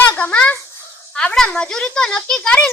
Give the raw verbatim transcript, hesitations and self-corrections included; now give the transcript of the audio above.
ગમા, આપણે મજૂરી તો નક્કી કરી.